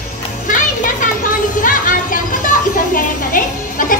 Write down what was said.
はい、皆さんこんにちは。あーちゃんこと磯日彩香です。私